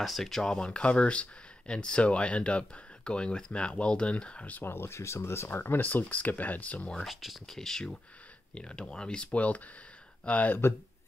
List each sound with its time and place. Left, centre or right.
0.0 s speech: centre; by 4.6 s left
4.6 s speech: left
5.6 s speech: left
7.1 s speech: centre
7.4 s speech: centre
10.2 s speech: left